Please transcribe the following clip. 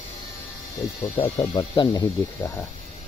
कोई छोटा सा बर्तन नहीं दिख रहा।